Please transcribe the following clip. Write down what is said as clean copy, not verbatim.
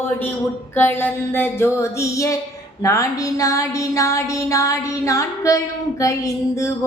உட்கலந்த ஜோதியே நாடி நாடி நாடி நாடி நாட்களும் கழிந்து.